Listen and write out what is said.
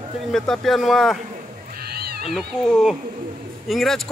ᱪᱮᱫ ᱤᱧ ᱢᱮᱛᱟ ᱯᱮᱭᱟ, ᱱᱚᱣᱟ ᱱᱩᱠᱩ ᱤᱝᱨᱮᱡᱽ ᱠᱚ᱾